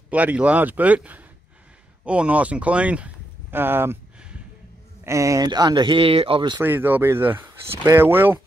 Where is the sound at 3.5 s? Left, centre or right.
Right.